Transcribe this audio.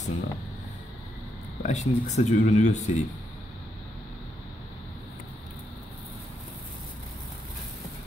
Aslında. Ben şimdi kısaca ürünü göstereyim.